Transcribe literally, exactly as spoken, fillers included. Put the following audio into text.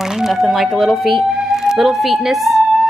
Nothing like a little feet, little feetness.